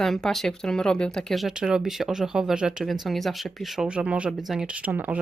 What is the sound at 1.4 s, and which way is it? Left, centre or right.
Speech, centre.